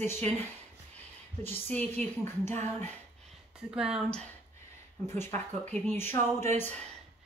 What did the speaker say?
Position, but just see if you can come down to the ground and push back up, keeping your shoulders